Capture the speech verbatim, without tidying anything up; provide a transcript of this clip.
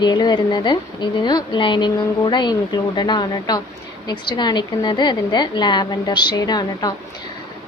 വരുന്നത്. ഇതിന് ലൈനിങ്ങും കൂടെ ഇൻക്ലൂഡഡ് ആണ് കേട്ടോ. നെക്സ്റ്റ് കാണിക്കുന്നത് അതിന്റെ ലാവൻഡർ ഷെയ്ഡാണ് കേട്ടോ.